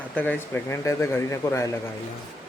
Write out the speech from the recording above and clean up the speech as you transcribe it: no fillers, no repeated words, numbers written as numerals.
आता काहीच प्रेग्नेंट आहे तर घरी नको राहायला खायला.